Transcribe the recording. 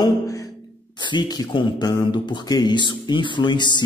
Não fique contando, porque isso influencia.